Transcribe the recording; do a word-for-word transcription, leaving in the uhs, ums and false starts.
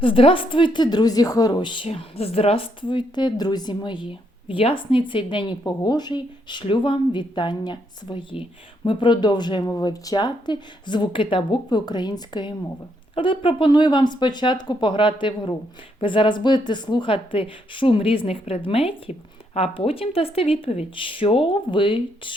Здравствуйте, друзі хороші! Здравствуйте, друзі мої! В ясний цей день і погожий шлю вам вітання свої. Ми продовжуємо вивчати звуки та букви української мови. Але пропоную вам спочатку пограти в гру. Ви зараз будете слухати шум різних предметів, а потім дасте відповідь, що ви